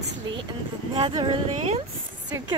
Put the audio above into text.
In the Netherlands. So you can